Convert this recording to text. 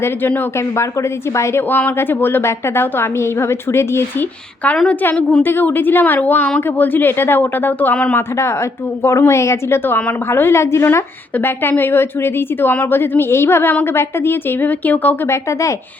তাদের জন্য ওকে আমি বার করে দিয়েছি বাইরে। ও আমার কাছে বললো ব্যাগটা দাও, তো আমি এইভাবে ছুঁড়ে দিয়েছি। কারণ হচ্ছে আমি ঘুম থেকে উঠেছিলাম আর ও আমাকে বলছিল এটা দাও ওটা দাও, তো আমার মাথাটা একটু গরম হয়ে গেছিলো, তো আমার ভালোই লাগছিল না। তো ব্যাগটা আমি ওইভাবে ছুঁড়ে দিয়েছি। তো আমার বলছে তুমি এইভাবে আমাকে ব্যাগটা দিয়েছো, এইভাবে কেউ কাউকে ব্যাগটা দেয়?